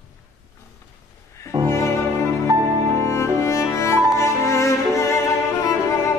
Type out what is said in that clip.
(no speech)